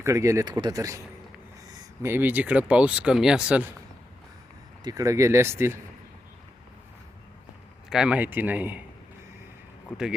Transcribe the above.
इकडे गेलेत कुठंतरी, मे बी जिकडं पाऊस कमी असेल तिकडं गेले असतील, काय माहिती नाही कुठं.